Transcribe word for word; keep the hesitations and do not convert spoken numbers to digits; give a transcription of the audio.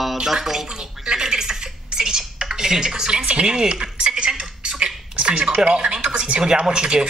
Da poco. La per delle staffe. sedici. Sì, consulenze qui settecento. Super. Sì, però ricordiamoci che